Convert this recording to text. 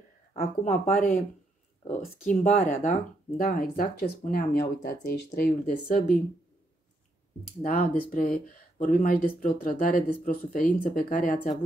Acum apare schimbarea, da? Da, exact ce spuneam, ia uitați aici, treiul de săbii, da? Vorbim aici despre o trădare, despre o suferință pe care ați avut.